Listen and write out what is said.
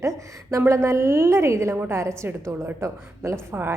നമ്മൾ നല്ല രീതിയിൽ അങ്ങോട്ട് അരച്ചെടുത്തോളൂ കേട്ടോ. നല്ല.